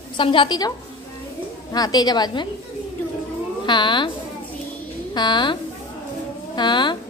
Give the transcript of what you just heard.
समझाती जाओ। हाँ, तेज आवाज में। हाँ हाँ हाँ।